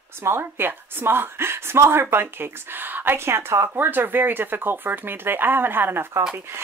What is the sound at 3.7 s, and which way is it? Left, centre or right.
Speech, right.